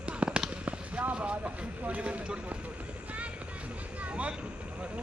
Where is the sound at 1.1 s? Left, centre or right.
Right.